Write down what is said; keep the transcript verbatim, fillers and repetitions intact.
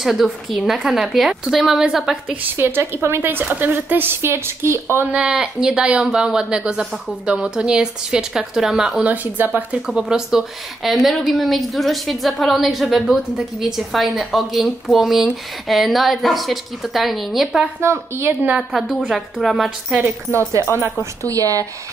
Siadówki na kanapie. Tutaj mamy zapach tych świeczek i pamiętajcie o tym, że te świeczki, one nie dają wam ładnego zapachu w domu. To nie jest świeczka, która ma unosić zapach, tylko po prostu my lubimy mieć dużo świec zapalonych, żeby był ten taki, wiecie, fajny ogień, płomień. No ale te świeczki totalnie nie pachną i jedna ta duża, która ma cztery knoty, ona kosztuje